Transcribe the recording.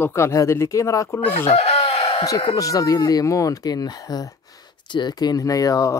Local هذا اللي كاين راه كله شجر، ماشي كله شجر ديال الليمون. كاين هنايا.